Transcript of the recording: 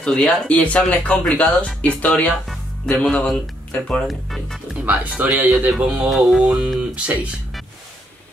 Estudiar y exámenes complicados, historia del mundo contemporáneo. Va, historia yo te pongo un 6.